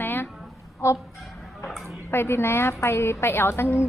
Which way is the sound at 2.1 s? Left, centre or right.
Left.